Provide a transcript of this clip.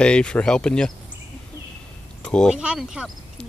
Pay for helping you? Cool. They haven't helped me.